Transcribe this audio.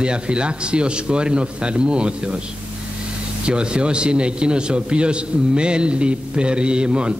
Διαφυλάξει ως κόρην οφθαλμού ο Θεός. Και ο Θεός είναι εκείνος ο οποίος μέλει περί ημών.